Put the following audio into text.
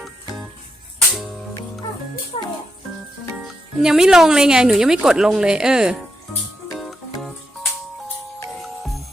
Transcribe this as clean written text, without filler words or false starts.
มันยังไม่ลงเลยไง หนูยังไม่กดลงเลย เออ